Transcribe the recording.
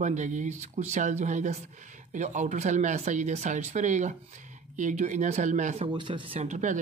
बन जाएगी। कुछ सेल जो हैं इधर जो outer cell mass है इधर साइड्स पे रहेगा, एक जो inner cell mass है वो इस तरह से सेंटर पे आ जाएगा।